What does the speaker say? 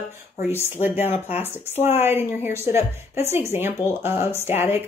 or you slid down a plastic slide and your hair stood up. That's an example of static.